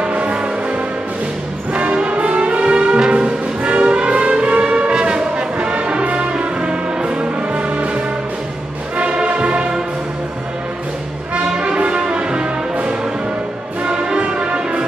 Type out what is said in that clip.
(no speech)